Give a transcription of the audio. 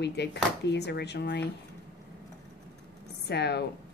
We did cut these originally, so